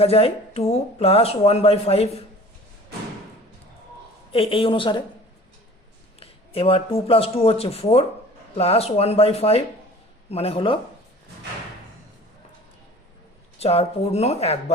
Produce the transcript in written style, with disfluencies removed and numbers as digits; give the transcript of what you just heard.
যায় 2 + 1/5, এই অনুসারে। এবার 2 + 2 হচ্ছে 4 + 1/5 মানে হলো 4.1।